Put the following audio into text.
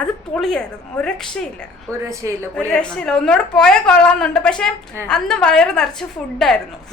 അത് പൊളിയായിരുന്നു, ഒരു രക്ഷയില്ല. ഒരു രക്ഷയില്ല. ഒരു രക്ഷയില്ല. ഒന്നുകൂടെ പോയാൽ കൊള്ളാന്നുണ്ട്. പക്ഷെ അന്ന് വയറ് നിറച്ച് ഫുഡായിരുന്നു.